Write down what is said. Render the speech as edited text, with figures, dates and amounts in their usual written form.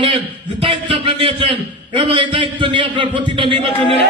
দায়িত্ব আপনারা নিয়েছেন এবং এই দায়িত্ব নিয়ে আপনার প্রতিটা নির্বাচনে।